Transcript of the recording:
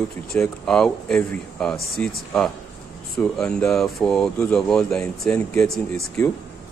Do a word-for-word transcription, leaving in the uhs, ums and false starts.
To check how heavy our seeds are. So, and uh, for those of us that intend getting a scale.